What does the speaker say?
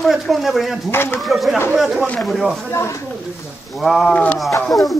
번에 토막 내버려. 그냥 두 번 물 필요 없이 그냥 한 번에 토막 내버려. 와.